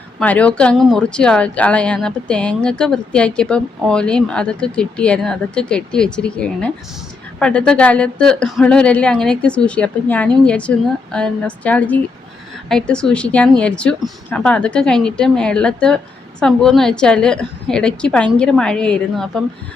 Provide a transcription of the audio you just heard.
മരമൊക്കെ അങ്ങ് മുറിച്ച് കളയാണ്. അപ്പോൾ തേങ്ങയൊക്കെ വൃത്തിയാക്കിയപ്പം ഓലയും അതൊക്കെ കിട്ടിയായിരുന്നു. അതൊക്കെ കെട്ടി വെച്ചിരിക്കുകയാണ്. പണ്ടത്തെ കാലത്ത് ഉള്ളവരെല്ലാം അങ്ങനെയൊക്കെ സൂക്ഷിക്കും. അപ്പം ഞാനും വിചാരിച്ചു ഒന്ന് നൊസ്റ്റാൾജി ആയിട്ട് സൂക്ഷിക്കാമെന്ന് വിചാരിച്ചു. അപ്പോൾ അതൊക്കെ കഴിഞ്ഞിട്ട് മേളിലത്തെ സംഭവം എന്ന് വെച്ചാൽ ഇടയ്ക്ക് ഭയങ്കര മഴയായിരുന്നു. അപ്പം.